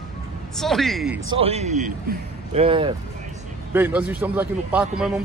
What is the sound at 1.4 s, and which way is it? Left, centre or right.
A man's voice, centre.